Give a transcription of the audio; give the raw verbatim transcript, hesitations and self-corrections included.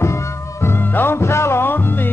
Don't tell on me.